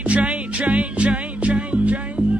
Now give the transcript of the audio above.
Train, train, train, train, train.